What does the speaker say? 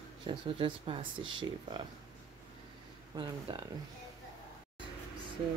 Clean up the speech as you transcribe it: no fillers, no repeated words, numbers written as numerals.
We'll just pass the shaver when I'm done. So.